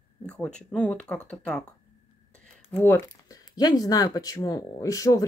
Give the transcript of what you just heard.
Не хочет. Ну, вот как-то так. Вот. Я не знаю, почему. Еще в